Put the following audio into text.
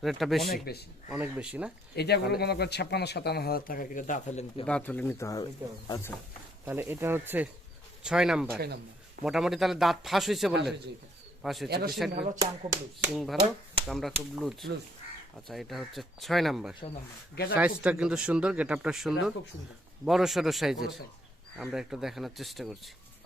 রেটটা বেশি। অনেক বেশি। অনেক বেশি না? এটা গুলো মনে করেন 56-57 হাজার টাকা করে দাঁত হলে নিতে হবে। দাঁত হলে নিতে হবে। আচ্ছা, তাহলে এটা হচ্ছে 6 নাম্বার। 6 নাম্বার। মোটামুটি তাহলে দাঁত ফাঁস হয়েছে বললেন? হয়েছে এটা। ফাঁস হয়েছে। এটা শিং ভালো, চাম খুব লুজ। সিং ভালো, চামড়া খুব লুজ। লুজ। আচ্ছা, এটা হচ্ছে 6 নাম্বার। 6 নাম্বার। সাইজটা কিন্তু সুন্দর, গেটআপটা সুন্দর, খুব সুন্দর, বড় সড়ো সাইজের। আমরা একটু দেখানোর চেষ্টা করছি।